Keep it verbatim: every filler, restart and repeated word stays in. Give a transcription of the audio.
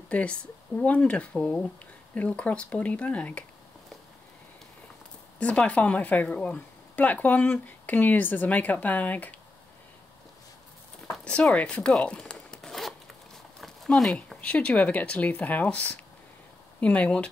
This wonderful little crossbody bag. This is by far my favourite one. Black one, can use as a makeup bag. Sorry, I forgot. Money. Should you ever get to leave the house, you may want to